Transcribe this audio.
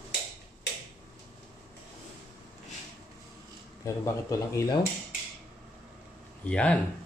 Pero bakit walang ilaw? Yan.